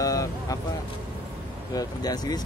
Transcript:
Apa ke kerjaan sini.